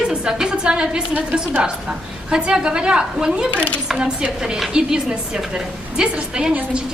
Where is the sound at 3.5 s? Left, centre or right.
Left.